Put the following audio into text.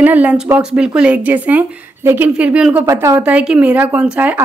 ना lunch box बिल्कुल एक जैसे हैं, लेकिन फिर भी उनको पता होता है कि मेरा कौन सा है।